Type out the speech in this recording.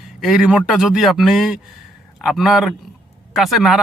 এই রিমোটটা যদি আপনি আপনার কাছে না।